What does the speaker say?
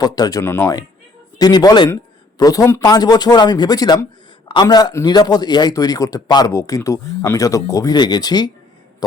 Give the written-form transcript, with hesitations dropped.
জন্য নয়। তিনি বলেন, প্রথম 5 বছর আমি ভেবেছিলাম আমরা নিরাপদ এআই তৈরি করতে পারবো, কিন্তু আমি যত গভীরে গেছি